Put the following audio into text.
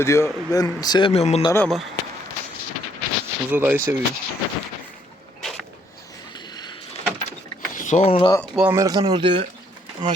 Diyor. Ben sevmiyorum bunları ama Muzo dayı seviyor. Sonra bu Amerikan ördeği.